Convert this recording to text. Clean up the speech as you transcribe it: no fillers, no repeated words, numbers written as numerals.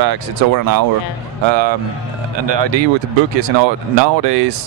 It's over an hour. Yeah. And the idea with the book is, you know, nowadays.